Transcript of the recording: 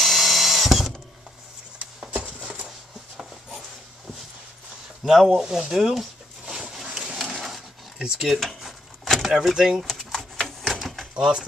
Now what we'll do is get everything off.